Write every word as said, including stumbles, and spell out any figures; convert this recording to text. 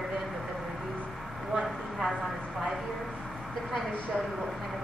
In, but then we'll use what he has on his five-year to kind of show you what kind of.